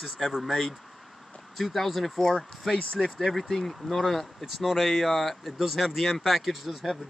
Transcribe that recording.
ever made. 2004 facelift, everything. It does have the M package, does have the